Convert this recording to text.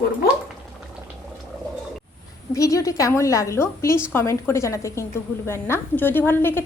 করব। ভিডিওটি কেমন লাগলো প্লিজ কমেন্ট করে জানাতে কিন্তু ভুলবেন না। যদি ভালো লেগে